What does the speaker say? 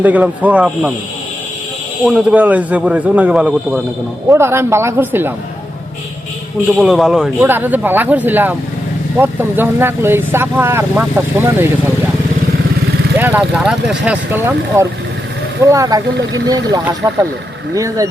দেখলাম সোহাব নামে উনি তো প্যারালাইসিস হয়ে পড়েছে, ওনাকে ভালো করতে পারে না কেন? ওটার আমি বালা করছিলাম। উনি তো বললো ভালো হয়নি। ওটারে যে বালা করছিলাম, প্রথম যখন নাকলো এই চাফার মাথা সমান হয়ে গেছে। এটা যারা দিয়ে শেষ করলাম, ওর পোলাটা গুলো কি নিয়ে গেল হাসপাতালে নিয়ে যায়।